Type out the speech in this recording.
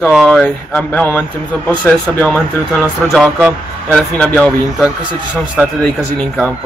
Abbiamo mantenuto il possesso, abbiamo mantenuto il nostro gioco e alla fine abbiamo vinto, anche se ci sono stati dei casini in campo.